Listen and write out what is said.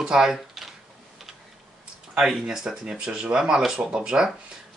Tutaj. A i niestety nie przeżyłem, ale szło dobrze.